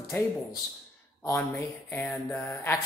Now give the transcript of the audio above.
Tables on me, and actually.